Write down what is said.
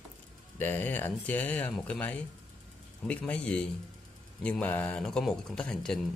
Để ảnh chế một cái máy, không biết cái máy gì, nhưng mà nó có một cái công tắc hành trình.